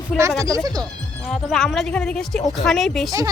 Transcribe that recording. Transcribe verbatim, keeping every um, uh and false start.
ফুলের বাগান। তবে হ্যাঁ, তবে আমরা যেখানে দেখে এসেছি ওখানেই বেশি।